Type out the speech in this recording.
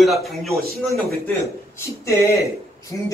고혈압, 당뇨, 심근경색 등 10대 중대.